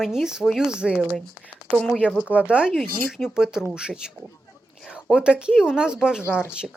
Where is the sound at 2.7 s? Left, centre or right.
Centre.